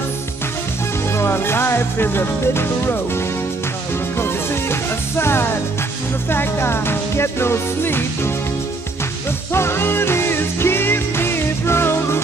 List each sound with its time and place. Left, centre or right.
1.1 s music: left
4.2 s music: left
9.5 s music: left